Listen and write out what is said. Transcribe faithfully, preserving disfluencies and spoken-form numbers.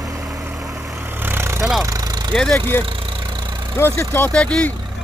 चलाओ। ये देखिए जो इसके चौथे की।